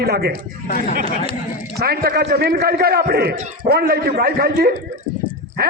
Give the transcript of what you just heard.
લાગે. 60% જમીન કઈ ગઈ આપણી? કોણ લઈ ગયું? ગાય ખાઈ ગઈ? હે?